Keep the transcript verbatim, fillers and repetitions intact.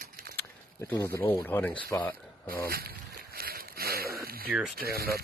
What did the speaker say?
This was an old hunting spot. Um, deer stand up.